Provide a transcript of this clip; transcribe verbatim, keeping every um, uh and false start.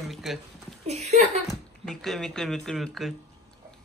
미끌. 미끌 미끌 미끌 미끌.